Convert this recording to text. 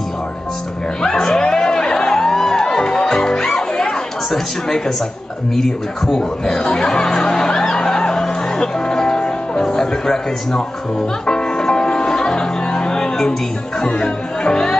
Artist, apparently. So that should make us like immediately cool, apparently. Epic Records, not cool. Indie, cool.